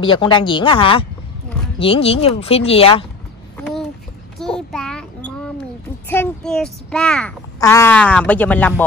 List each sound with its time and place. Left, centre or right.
0.0 s speech: centre
4.4 s child singing: centre
6.0 s a child's voice: centre